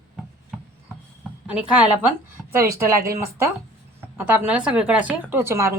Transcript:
आणि खायला पण चविष्ट लागेल मस्त. आता आपल्याला सगळीकडे असे टोचे मारून.